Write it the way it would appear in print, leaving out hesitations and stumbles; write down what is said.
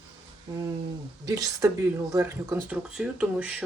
Більш стабільну верхню конструкцію, тому що